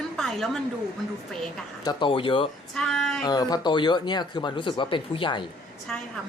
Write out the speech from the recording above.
นไปแล้วมันดู fake อะค่ะ จะโตเยอะ ใช่ เออพอโตเยอะเนี่ยคือมันรู้สึกว่าเป็นผู้ใหญ่ ใช่ค่ะ